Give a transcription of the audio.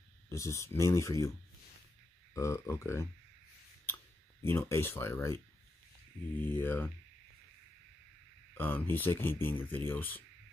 This is mainly for you. Okay. You know Acefire, right? Yeah. He said, can he be in your videos?